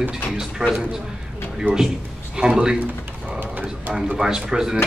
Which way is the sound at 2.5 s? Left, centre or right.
Centre.